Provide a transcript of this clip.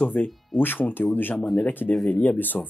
Absorver os conteúdos da maneira que deveria absorver.